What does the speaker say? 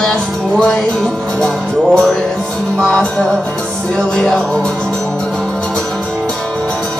Way, like Doris, Martha, Sylvia, or Joan.